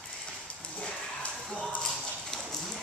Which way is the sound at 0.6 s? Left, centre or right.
Centre.